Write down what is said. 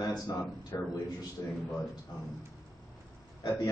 That's not terribly interesting, but at the